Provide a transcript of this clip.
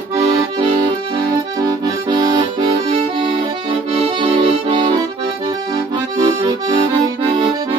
(no speech)